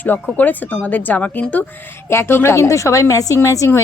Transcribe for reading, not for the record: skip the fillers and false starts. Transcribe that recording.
লক্ষ্য করেছো? তোমাদের জামা কিন্তু একই, তোমরা কিন্তু সবাই ম্যাচিং ম্যাচিং হয়ে।